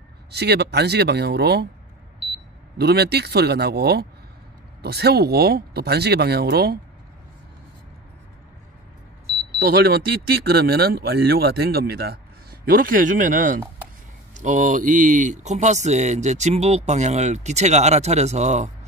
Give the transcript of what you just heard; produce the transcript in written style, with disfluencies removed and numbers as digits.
시계 반시계 방향으로 누르면 띡 소리가 나고, 또 세우고 또 반시계 방향으로 또 돌리면 띡띡 그러면은 완료가 된 겁니다. 요렇게 해주면은 이 콤파스의 이제 진북 방향을 기체가 알아차려서.